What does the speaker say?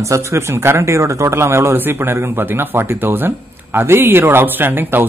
Subscription current இயரோட டோட்டலாக எவ்வளோ receive பண்ணிருக்குன்னு பார்த்தீங்கன்னா 40,000. அதே இயரோட அவுட்ஸ்டாண்டிங்.